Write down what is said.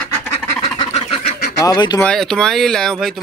हाँ भाई तुम्हारे लिए लाया हूँ भाई।